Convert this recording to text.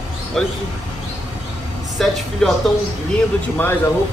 Olha que 7 filhotão lindo demais. A roupa.